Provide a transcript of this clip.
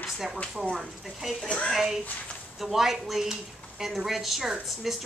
That were formed, the KKK, the White League, and the Red Shirts. Mr.